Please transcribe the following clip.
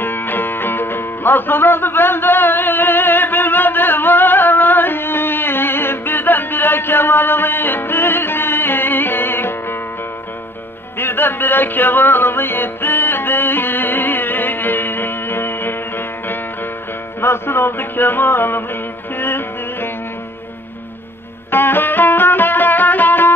Nasıl oldu ben de bilmedim vallahi. Birdenbire kemalımı yitirdik. Birdenbire kemalımı yitirdik. Nasıl oldu kemalımı yitirdik.